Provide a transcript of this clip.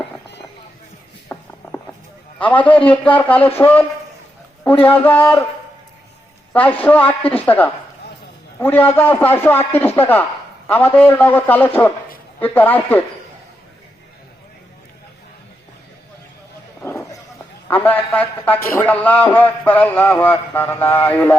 আমাদের ঈদগার কালেকশন 20,438 টাকা, 20,438 টাকা আমাদের নগদ কালেকশন ঈদগার আজকে। আমরা একবার তাকবীর হই, আল্লাহু আকবার, আল্লাহু আকবার, লা ইলাহা।